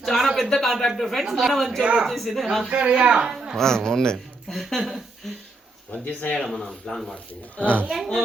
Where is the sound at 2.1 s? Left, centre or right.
Centre.